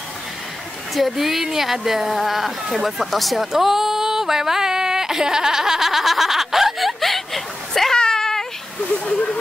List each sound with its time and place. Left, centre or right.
0.9 s speech: centre
8.0 s cat: centre
9.0 s speech: left